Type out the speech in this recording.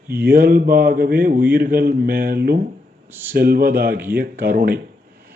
இயல்பாகவே உயிர்கள் மேலும் செல்வதாகிய கருணை.